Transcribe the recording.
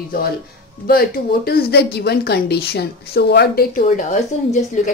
Resolve. But what is the given condition? So what they told us, just look at.